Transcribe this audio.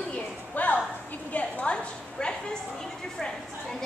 Here? Well, you can get lunch, breakfast, and eat with your friends. And